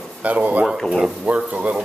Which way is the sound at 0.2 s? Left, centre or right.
Right.